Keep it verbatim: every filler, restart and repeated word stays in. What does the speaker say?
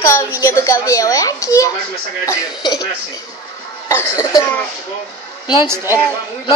Covinha do Gabriel é aqui. Vai começar a ganhar dinheiro. Não é assim. Você vai jogar futebol, Não, tem que levar muita.